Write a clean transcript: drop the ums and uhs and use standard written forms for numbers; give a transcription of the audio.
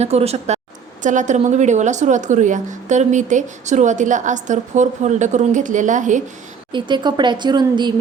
करू शकता. चला तर मग व्हिडिओला सुरुवात करूया. तर मी ते सुरुवातीला अस्तर 4 फोल्ड करून घेतलेलं आहे. इथे कपड्याची रुंदी.